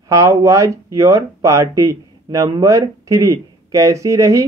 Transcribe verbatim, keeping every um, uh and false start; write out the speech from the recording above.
How was your party? Number three, कैसी रही।